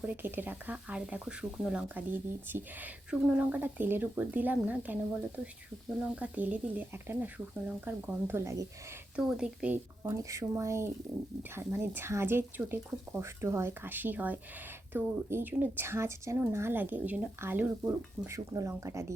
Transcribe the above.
করে কেটে রাখা। আর দেখো শুকনো লঙ্কা দিয়ে দিয়েছি। শুকনো লঙ্কাটা তেলের উপর দিলাম না, কেন বলো তো? শুকনো লঙ্কা তেলে দিলে একটা না শুকনো লঙ্কার গন্ধ লাগে। তো দেখবে অনেক সময় মানে ঝাঁঝের চোটে খুব কষ্ট হয়, কাশি হয়। তো এই জন্য ঝাঁঝ যেন না লাগে ওই জন্য আলুর উপর শুকনো লঙ্কাটা দিই।